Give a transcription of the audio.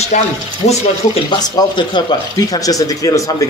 Dann muss man gucken, was braucht der Körper, wie kann ich das integrieren. Das haben wir.